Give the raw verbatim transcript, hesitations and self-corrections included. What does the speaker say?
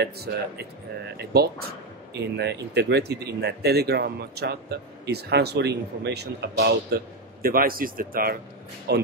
Uh, a, a bot in, uh, integrated in a Telegram chat is answering information about devices that are on.